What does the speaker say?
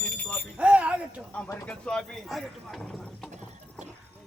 சுவாமி. ஆகட்டும். அமருங்கள் சுவாமி. ஆகட்டும், ஆகட்டும், ஆகட்டும்.